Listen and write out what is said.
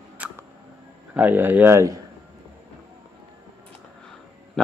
Ayayay.